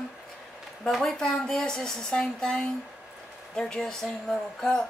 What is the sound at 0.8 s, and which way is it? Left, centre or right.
A woman's voice, centre.